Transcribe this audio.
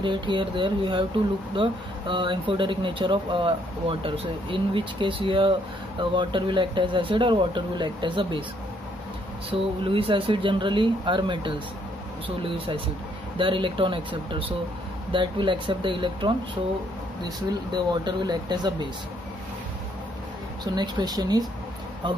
Here there you have to look the amphoteric nature of water. So in which case you have water will act as acid or water will act as a base. So Lewis acid generally are metals. So Lewis acid, they are electron acceptor, so that will accept the electron, so the water will act as a base. So next question is, a